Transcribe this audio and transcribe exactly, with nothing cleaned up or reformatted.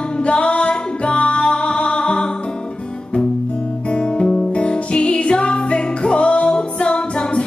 Gone, gone. She's often cold, sometimes.